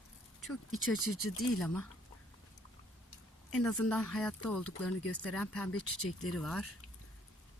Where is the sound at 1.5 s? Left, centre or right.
Centre.